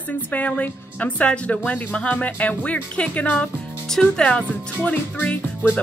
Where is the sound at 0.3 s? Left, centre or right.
Centre.